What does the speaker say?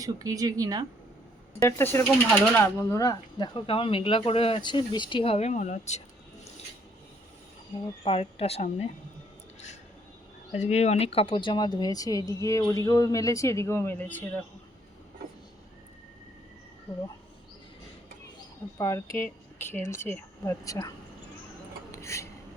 শুকিয়েছে কি না। ওয়েদারটা সেরকম ভালো না বন্ধুরা, দেখো কেমন মেঘলা করে আছে, বৃষ্টি হবে মনে হচ্ছে। পার্কটা সামনে। আজকে অনেক কাপড় জামা ধুয়েছি, এদিকে ওদিকেও মেলেছি, এদিকেও মেলেছি। দেখো পুরো পার্কে খেলছে বাচ্চা।